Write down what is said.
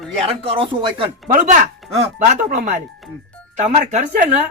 હેરાન કરો છો વાયકન. બળુભા, હા. વાત આપણો મારી. તમારે ઘર છે ને.